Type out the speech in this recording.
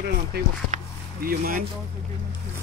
Put it on the table. Do you mind?